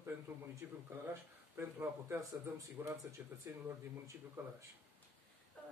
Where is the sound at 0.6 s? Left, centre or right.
Right.